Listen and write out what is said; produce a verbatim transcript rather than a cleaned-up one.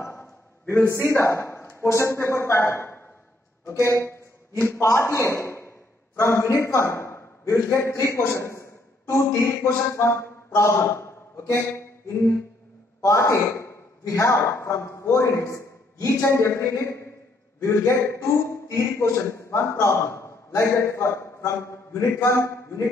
We will see the question paper pattern. Okay, in part A, from unit one, we will get three questions, two theory questions, one problem. Okay, in part A, we have from four units, each and every unit we will get two theory questions, one problem. Like that for from unit one, unit